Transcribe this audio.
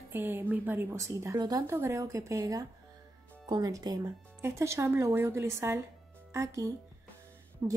Mis maripositas. Por lo tanto, creo que pega con el tema. Este charm lo voy a utilizar aquí.